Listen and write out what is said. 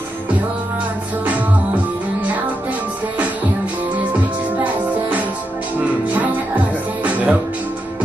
You're on tour, in and out them stadiums, and there's bitches backstage trying to upstage. Yep.